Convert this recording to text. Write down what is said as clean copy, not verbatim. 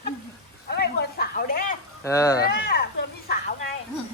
เอาไปอวดสาวเด้ เออ เผื่อมีสาวไง